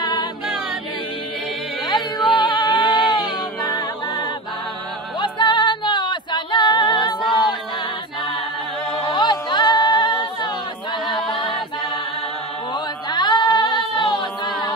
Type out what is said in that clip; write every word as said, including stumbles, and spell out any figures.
Hosanna, Hosanna, Hosanna, Hosanna, Hosanna, Hosanna.